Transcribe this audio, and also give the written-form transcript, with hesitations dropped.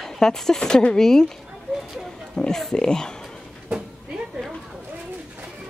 That's disturbing. Let me see.